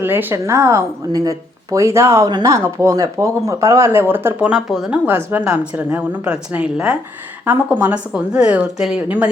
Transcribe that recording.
ரிலேஷன்னா நீங்கள் போய் தான் ஆகணுன்னா அங்கே போங்க. போகும் பரவாயில்ல, ஒருத்தர் போனால் போதுன்னா உங்கள் ஹஸ்பண்ட் அனுப்பிச்சிருங்க, ஒன்றும் பிரச்சனை இல்லை. நமக்கு மனசுக்கு வந்து ஒரு தெளிவு, நிம்மதி.